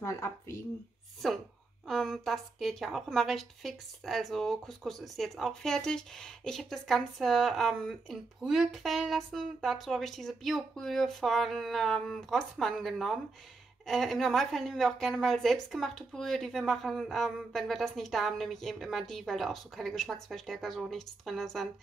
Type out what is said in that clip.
Mal abwiegen. So, das geht ja auch immer recht fix. Also Couscous ist jetzt auch fertig. Ich habe das Ganze in Brühe quellen lassen. Dazu habe ich diese Biobrühe von Rossmann genommen. Im Normalfall nehmen wir auch gerne mal selbstgemachte Brühe, die wir machen. Wenn wir das nicht da haben, nehme ich eben immer die, weil da auch so keine Geschmacksverstärker, so nichts drin sind.